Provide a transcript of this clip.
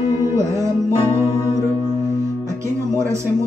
Amor. Aquí en Amor hacemos.